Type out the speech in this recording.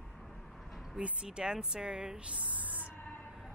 We see dancers.